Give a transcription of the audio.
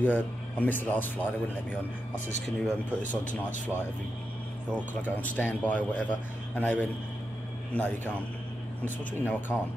I missed the last flight, they wouldn't let me on. I says, can you put this on tonight's flight? Or can I go on standby or whatever? And they went, no, you can't. And I said, what do you mean, no, I can't?